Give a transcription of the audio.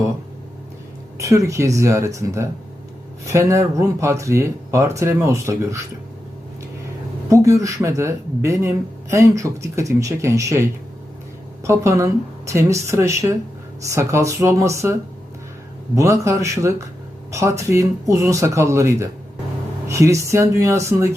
Türkiye ziyaretinde Fener Rum Patriği Bartolomeos'la görüştü. Bu görüşmede benim en çok dikkatimi çeken şey Papa'nın temiz tıraşı, sakalsız olması, buna karşılık Patriğin uzun sakallarıydı. Hristiyan dünyasındaki